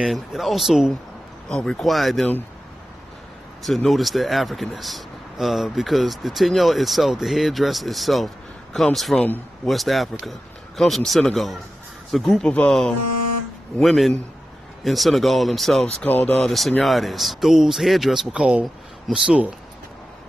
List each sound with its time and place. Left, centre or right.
0.0 s speech: centre
1.5 s speech: centre
3.6 s speech: centre
13.7 s speech: centre
16.1 s speech: left
16.3 s speech: centre
18.3 s speech: centre